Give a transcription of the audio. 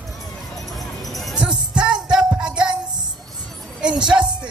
To stand up against injustice.